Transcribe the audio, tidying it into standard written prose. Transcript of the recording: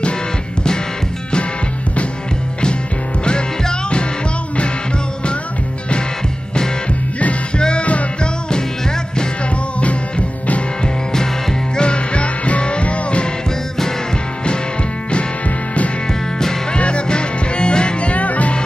But if you don't want me, mama, you sure don't have to stall. 'Cause I got more women than a pastor train.